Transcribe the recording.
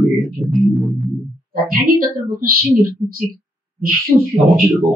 Create a new world in you. За, таны дотор Бурхан шинэ ертөнцийг эхлүүлэх. I want you to go.